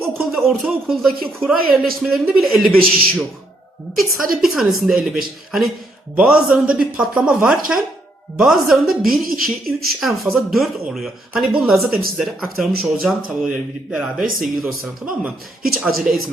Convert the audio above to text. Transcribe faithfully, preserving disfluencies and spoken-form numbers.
Okul ve ortaokuldaki kura yerleşmelerinde bile elli beş kişi yok. Bir, sadece bir tanesinde elli beş. Hani bazılarında bir patlama varken bazılarında bir, iki, üç, en fazla dört oluyor. Hani bunları zaten sizlere aktarmış olacağım tabloyla beraber sevgili dostlarım, tamam mı? Hiç acele etmeyin.